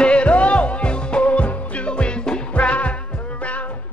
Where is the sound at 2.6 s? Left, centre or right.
Left.